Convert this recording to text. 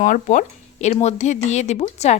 নেওয়ার পর এর মধ্যে দিয়ে দেব 4।